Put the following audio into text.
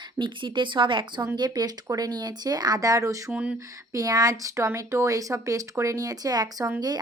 মিক্সিতে সব একসঙ্গে পেস্ট করে নিয়েছে, আদা, রসুন, পেঁয়াজ, টমেটো এইসব পেস্ট করে নিয়েছে একসঙ্গে।